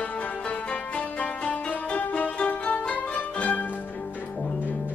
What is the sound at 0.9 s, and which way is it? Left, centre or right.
Music, left.